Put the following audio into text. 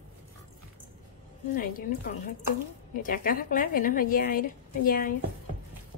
Cái này cho nó còn hơi cứng. Chặt cả thắt lát thì nó hơi dai đó, nó dai.